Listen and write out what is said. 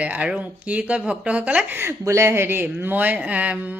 আৰু কি কয় ভক্তসকলে বোলে হেৰি মই।